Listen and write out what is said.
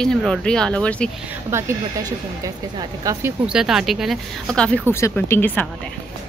Embroidery all over सी, बाकी दुपट्टा chiffon का इसके साथ है। काफ़ी खूबसूरत आर्टिकल है और काफ़ी खूबसूरत प्रिंटिंग के साथ है।